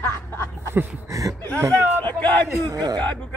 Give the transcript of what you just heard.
Kakangu, kakangu.